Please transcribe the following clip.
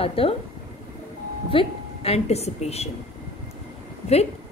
With anticipation. With